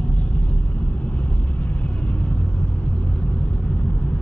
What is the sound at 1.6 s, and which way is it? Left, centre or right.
Vehicle, left.